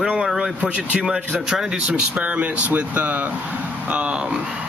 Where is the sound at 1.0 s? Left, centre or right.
Centre.